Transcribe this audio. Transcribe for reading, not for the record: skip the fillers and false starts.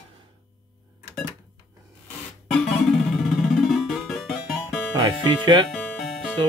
Right, feature still